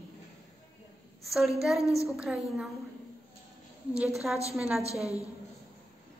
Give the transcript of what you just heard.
Solidarni z Ukrainą. Nie traćmy nadziei.